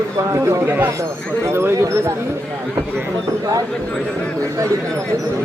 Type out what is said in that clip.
जवळ घेतलंस की.